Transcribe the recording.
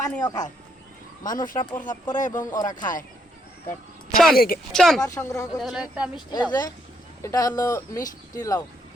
পানিও খায়। মানুষরা প্রসাব করে এবং ওরা খায়। আবার সংগ্রহ করছি। এই যে এটা হলো মিষ্টি লাউ।